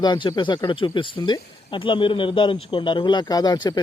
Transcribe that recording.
అని చెప్పేసి అక్కడ చూపిస్తుంది. అట్లా మీరు నిర్ధారించుకోండి అర్హులా కాదా అని చెప్పేసి.